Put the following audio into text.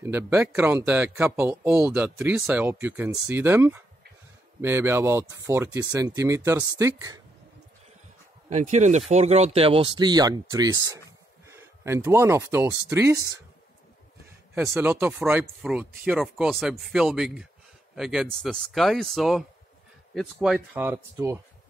In the background there are a couple older trees, I hope you can see them, maybe about 40 centimeters thick. And here in the foreground there are mostly young trees. And one of those trees has a lot of ripe fruit. Here, of course, I'm filming against the sky, so it's quite hard to